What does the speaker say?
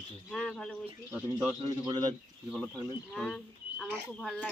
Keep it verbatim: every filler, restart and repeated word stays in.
হ্যাঁ, ভালো বলছি। তা তুমি দর্শক কিছু বলে দাও, কিছু বলার থাকলে। হ্যাঁ, আমার খুব ভালো লাগে।